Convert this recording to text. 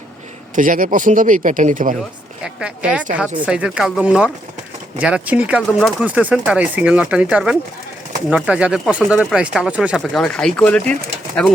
তো যাদের পছন্দ হবে এই প্যাডটা নিতে পারেন। একটা এক হাত সাইজের কালদম নর, যারা চিনি কালদম নর খুঁজতেছেন তারা এই সিঙ্গেল নটটা নিতে পারবেন। নটটা যাদের পছন্দ হবে প্রাইসটা আলোচনা সাপেক্ষে, অনেক হাই কোয়ালিটির এবং।